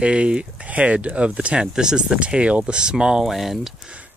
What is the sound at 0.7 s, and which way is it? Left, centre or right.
Speech, right.